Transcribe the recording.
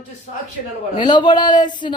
సాక్షి నిలబడాలి. నిలబడాలి.